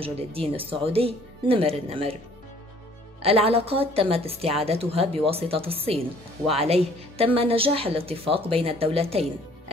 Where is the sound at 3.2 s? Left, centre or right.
Right.